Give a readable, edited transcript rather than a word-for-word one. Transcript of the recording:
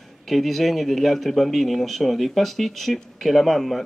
Che i disegni degli altri bambini non sono dei pasticci, che la mamma